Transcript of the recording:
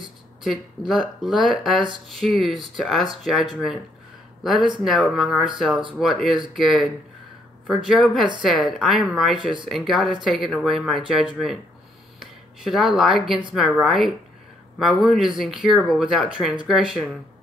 Let us choose to us judgment. Let us know among ourselves what is good. For Job has said, I am righteous, and God has taken away my judgment. Should I lie against my right? My wound is incurable without transgression.